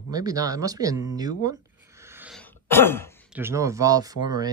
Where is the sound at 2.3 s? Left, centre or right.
Centre.